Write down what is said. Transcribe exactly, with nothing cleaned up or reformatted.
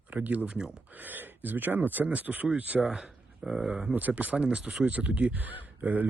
Раділи в ньому. І, звичайно, це не стосується, ну, це післання не стосується тоді.